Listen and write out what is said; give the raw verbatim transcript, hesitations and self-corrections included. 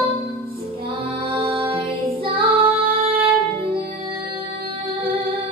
Skies are blue.